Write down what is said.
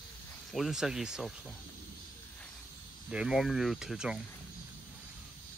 오줌 싸기 있어 없어? 내 맘이에요 대장.